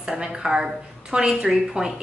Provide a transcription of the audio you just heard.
7 carb, 23.8